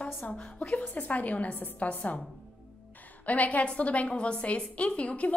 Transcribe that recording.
O que vocês fariam nessa situação? Oi, my cats, tudo bem com vocês? Enfim, o que